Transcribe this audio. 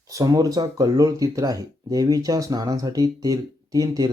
समोरचा कल्लोळ तीर्थ आहे. देवीच्या स्नानासाठी तीन तीर्थ.